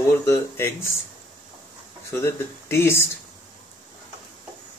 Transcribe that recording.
Over the eggs so that the taste.